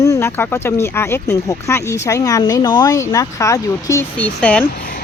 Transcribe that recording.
นะคะก็จะมี RX 165e ใช้งานน้อยๆนะคะ อยู่ที่ 400,000